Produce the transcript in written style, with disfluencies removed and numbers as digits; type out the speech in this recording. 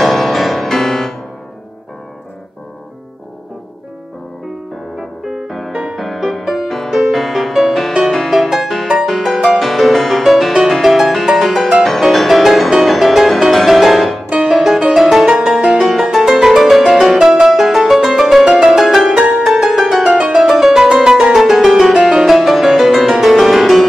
(no speech)